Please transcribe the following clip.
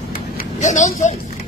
ये नॉनसेंस।